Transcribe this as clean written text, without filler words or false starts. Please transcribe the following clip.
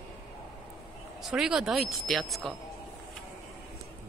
それが大地ってやつか。